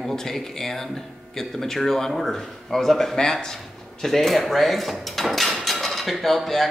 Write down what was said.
We'll take and get the material on order. I was up at Matt's today at Raggs, picked out the